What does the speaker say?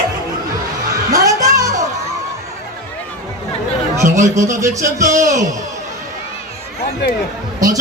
ভালো তো? সবাই কথা দেখছেন তো?